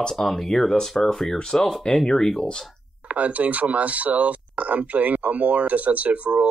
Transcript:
On the year thus far for yourself and your Eagles? I think for myself, I'm playing a more defensive role.